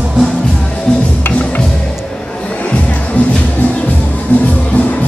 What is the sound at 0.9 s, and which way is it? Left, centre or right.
Music, centre.